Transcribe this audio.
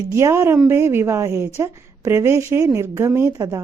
విద్యారంభే వివాహే చ ప్రవేశే నిర్గమే తదా.